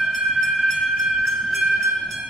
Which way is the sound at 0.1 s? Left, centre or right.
Centre.